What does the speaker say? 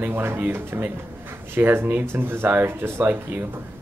Any one of you to me. She has needs and desires just like you.